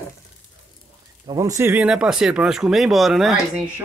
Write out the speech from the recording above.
Então vamos servir, né, parceiro? Pra nós comer e ir embora, né? Mas encheu.